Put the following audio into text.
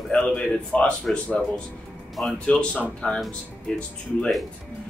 Elevated phosphorus levels until sometimes it's too late.